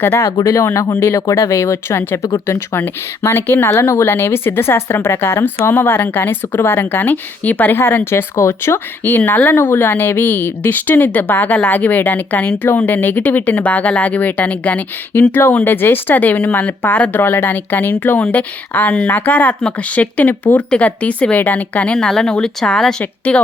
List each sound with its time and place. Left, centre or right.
0.0 s a woman's voice: left
21.9 s a woman's voice: centre